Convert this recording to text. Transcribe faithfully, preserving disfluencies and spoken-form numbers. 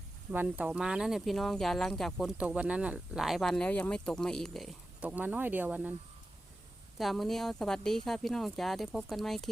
วันต่อมานะเนี่ยพี่น้องจ๋าหลังจากฝนตกวันนั้นน่ะหลายวันแล้วยังไม่ตกมาอีกเลย ตกมาน้อยเดียววันนั้น จ้ามื้อนี้เอาสวัสดีค่ะพี่น้องจ๋าได้พบกันใหม่คลิป